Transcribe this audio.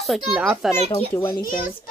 It's like not that I don't do anything.